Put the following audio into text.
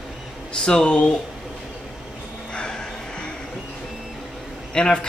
So, and I've